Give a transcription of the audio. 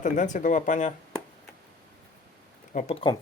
Tendencję do łapania pod kątem.